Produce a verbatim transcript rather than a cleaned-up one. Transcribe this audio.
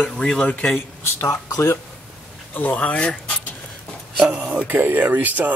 Relocate stock clip a little higher. Oh, okay, yeah, restock.